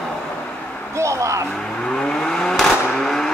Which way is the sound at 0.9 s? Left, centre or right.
Right.